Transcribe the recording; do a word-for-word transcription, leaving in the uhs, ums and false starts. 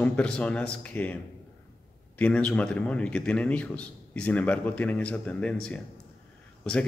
Son personas que tienen su matrimonio y que tienen hijos y sin embargo tienen esa tendencia. O sea.